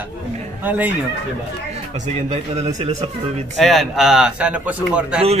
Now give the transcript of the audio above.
Malay nyo, di ba? O sige, invite mo na lang sila sa Fluids. Ayan, sana po supportahan.